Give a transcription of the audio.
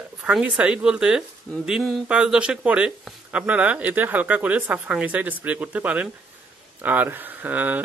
Fungicide বলতে দিন 5-10 পরে আপনারা এতে হালকা করে ফাঙ্গিসাইড স্প্রে করতে পারেন। আর